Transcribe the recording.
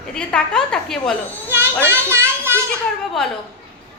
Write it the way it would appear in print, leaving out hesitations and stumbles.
এদিকে তাকাও, তাকিয়ে বলো, বলো কি কি করবে বলো।